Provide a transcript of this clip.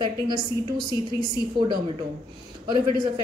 Affecting a C2, C3, C4 dermatome, or if it is affecting